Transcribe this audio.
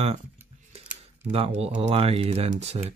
That. And that will allow you then to